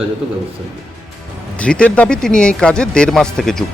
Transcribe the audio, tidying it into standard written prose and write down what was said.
যথাযথ ব্যবস্থা নেবে। ধৃতের দাবি, তিনি এই কাজে 1.5 মাস থেকে যুক্ত।